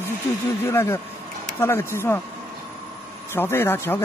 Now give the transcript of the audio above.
就那个在那个计算调这一台调给。